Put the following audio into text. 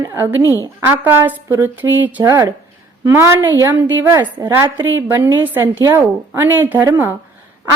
અગ્નિ, આકાશ, પૃથ્વી, જળ, મન, યમ, દિવસ, રાત્રિ, બંને સંધ્યાઓ અને ધર્મ.